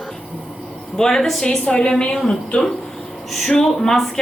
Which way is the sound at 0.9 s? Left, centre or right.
Centre.